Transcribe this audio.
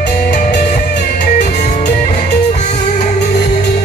(no speech)